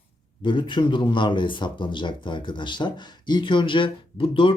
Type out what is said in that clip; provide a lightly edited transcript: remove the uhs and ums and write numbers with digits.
Bölü tüm durumlarla hesaplanacaktı arkadaşlar. İlk önce bu 4